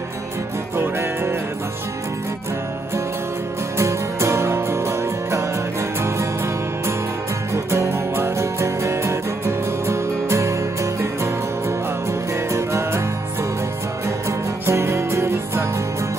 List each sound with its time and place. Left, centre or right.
0.7 s music: right
3.7 s music: right
7.5 s music: right
12.1 s music: right
14.7 s music: right